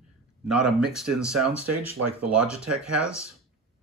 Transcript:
Not a mixed-in soundstage like the Logitech has.